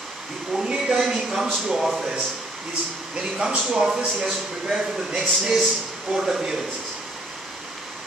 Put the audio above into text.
The only time he comes to office is when he comes to office, he has to prepare for the next day's court appearances.